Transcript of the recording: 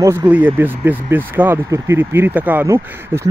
Mozglije, bez kāda tur tiri-piri, tā kā, nu, es.